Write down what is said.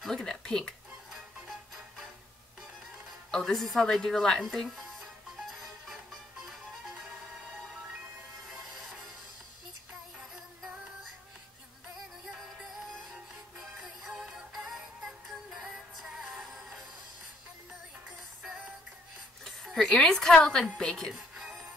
Look at that pink. Oh, this is how they do the Latin thing? Her earrings kind of look like bacon.